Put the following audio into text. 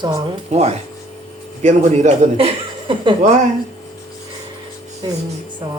สอง ห่วยเปลี่ยนคนอีกแล้วตัวนี้ว้าย หนึ่งสอง